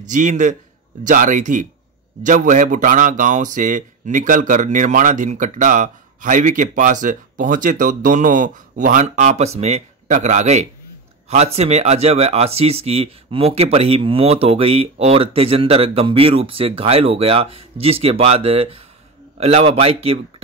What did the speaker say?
जींद जा रही थी। जब वह बुटाना गांव से निकलकर निर्माणाधीन कटड़ा हाईवे के पास पहुंचे तो दोनों वाहन आपस में टकरा गए। हादसे में अजय व आशीष की मौके पर ही मौत हो गई और तेजेंद्र गंभीर रूप से घायल हो गया, जिसके बाद अलावा बाइक के।